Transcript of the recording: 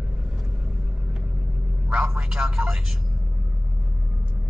Route recalculation.